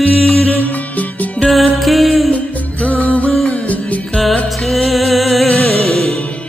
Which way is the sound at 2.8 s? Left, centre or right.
Left.